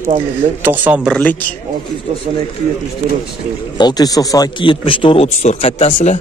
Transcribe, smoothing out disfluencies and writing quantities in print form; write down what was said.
91lik 692 74 34. 692 74 34. Qayerdansizlar?